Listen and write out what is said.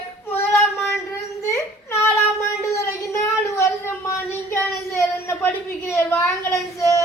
முதலாம் ஆண்டு இருந்து நாலாம் ஆண்டு வரைக்கும் 4 வருஷமா நீங்க சார் என்ன படிப்பிக்கிறீர்கள். வாங்கலேன் சார்.